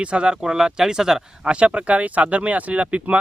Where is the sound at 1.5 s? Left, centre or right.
Right.